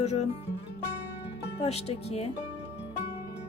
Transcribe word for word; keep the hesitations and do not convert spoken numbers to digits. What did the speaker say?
Baştaki.